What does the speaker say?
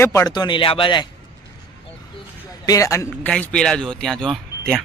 એ પડતો નહીં લે, આ બાજુ પેલા ગાઈસ, પેલા જુઓ, ત્યાં જો ત્યાં.